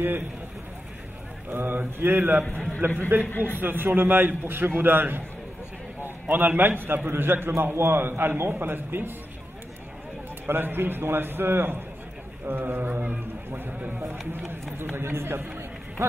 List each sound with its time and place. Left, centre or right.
1.5 s a man's voice: right
3.3 s a man's voice: left
3.5 s a man's voice: right
6.3 s a man's voice: right
10.4 s a man's voice: right
14.5 s a man's voice: right